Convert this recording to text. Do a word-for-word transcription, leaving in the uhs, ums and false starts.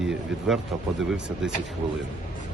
Відверто подивився десять хвилин.